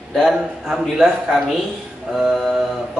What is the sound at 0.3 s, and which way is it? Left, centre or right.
Speech, centre.